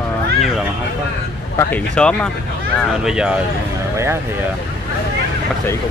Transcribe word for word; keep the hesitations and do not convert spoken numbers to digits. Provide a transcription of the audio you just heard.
Như là mà không có phát hiện sớm á, nên bây giờ bé thì bác sĩ cũng.